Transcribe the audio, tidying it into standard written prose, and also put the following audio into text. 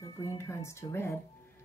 The green turns to red.